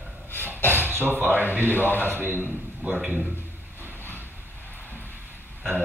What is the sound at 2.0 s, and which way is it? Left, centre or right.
Speech, right.